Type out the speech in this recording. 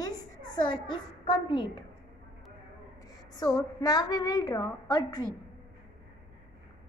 This sun is complete. So now we will draw a tree.